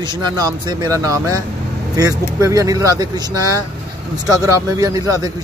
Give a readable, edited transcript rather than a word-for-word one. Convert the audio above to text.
कृष्णा नाम से मेरा नाम है। फेसबुक पे भी अनिल राधे कृष्णा है, इंस्टाग्राम में भी अनिल राधे।